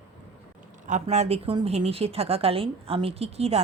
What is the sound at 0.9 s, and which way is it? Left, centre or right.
A woman's voice, right.